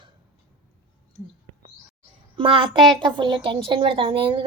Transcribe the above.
మా అత్తయ్య అయితే ఫుల్ టెన్షన్ పెడుతుంది.